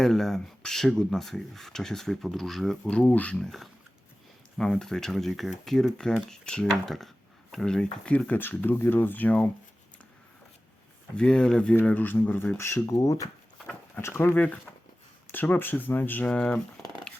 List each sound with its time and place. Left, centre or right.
0.0 s speech: centre
3.0 s speech: centre
3.4 s speech: centre; by 9.5 s left
11.2 s speech: centre
11.8 s speech: left
13.9 s speech: left
16.3 s speech: centre